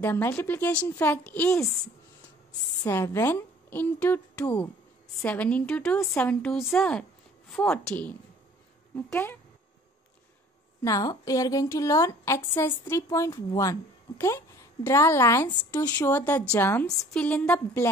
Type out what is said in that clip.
The multiplication fact is 7 into 2. 7 into 2, 7 2s are 14. Okay. Now we are going to learn exercise 3.1. Okay. Draw lines to show the jumps. Fill in the blanks.